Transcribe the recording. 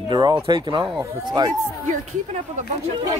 They're all taking off. It's like you're keeping up with a bunch of.